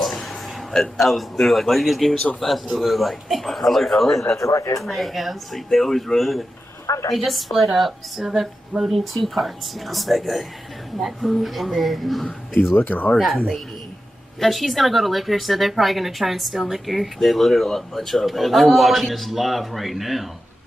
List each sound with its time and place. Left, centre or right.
0.7 s speech: centre
8.3 s a sound: centre
9.2 s speech: centre
12.7 s speech: left
13.1 s speech: centre
14.4 s speech: centre